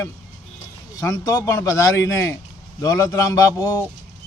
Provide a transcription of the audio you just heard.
સંતો પણ પધારીને દૌલતરામ બાપુ.